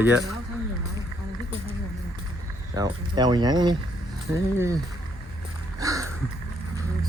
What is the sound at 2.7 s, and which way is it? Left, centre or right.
Speech, centre.